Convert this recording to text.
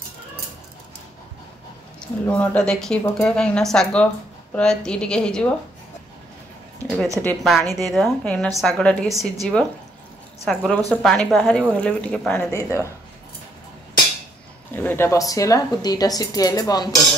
ଲୁଣଟା ଦେଖିକି ପକାଇବା, କାହିଁକିନା ଶାଗ ପୁରା ଏତିକି ଟିକେ ହେଇଯିବ। ଏବେ ଏଥିରେ ଟିକେ ପାଣି ଦେଇଦେବା, କାହିଁକିନା ଶାଗଟା ଟିକେ ସିଝିବ। ଶାଗରୁ ଅବଶ୍ୟ ପାଣି ବାହାରିବ, ହେଲେ ବି ଟିକେ ପାଣି ଦେଇଦେବା। ଏବେ ଏଇଟା ବସିଗଲା, 2ଟା ସିଟି ଆଇଲେ ବନ୍ଦ କରିଦେବା।